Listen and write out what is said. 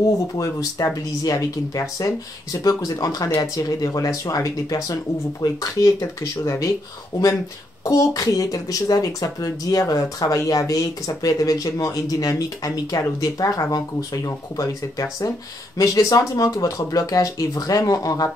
Où vous pouvez vous stabiliser avec une personne. Il se peut que vous êtes en train d'attirer des relations avec des personnes où vous pourrez créer quelque chose avec, ou même co-créer quelque chose avec. Ça peut dire travailler avec, ça peut être éventuellement une dynamique amicale au départ avant que vous soyez en couple avec cette personne. Mais j'ai le sentiment que votre blocage est vraiment en rapport.